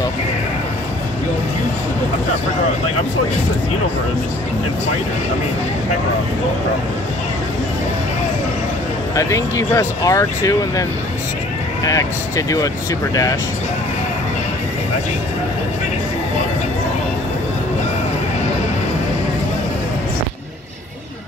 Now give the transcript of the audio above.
I'm trying to figure out, like, I'm so used to Xenoverse and Fighter. I mean, Kakarot. I think you press R2 and then X to do a super dash. I think.